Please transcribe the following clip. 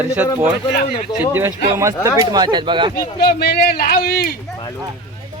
हर्षद पोळ, सिद्धिवेश पोळ मस्त पीठ मारतात बघा.